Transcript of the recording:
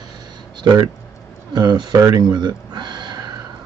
Start farting with it.